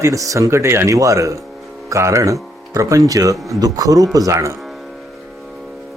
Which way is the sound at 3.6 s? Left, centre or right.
Right.